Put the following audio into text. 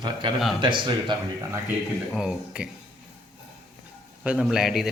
Correct texture കിട്ടാൻ വേണ്ടിയിട്ടാണ് ആ കേക്കിന്റെ. ഓക്കെ, അപ്പോൾ നമ്മൾ ആഡ് ചെയ്തിട്ട്.